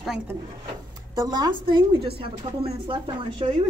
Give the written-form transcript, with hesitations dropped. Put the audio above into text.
Strengthening. The last thing, we just have a couple minutes left, I want to show you.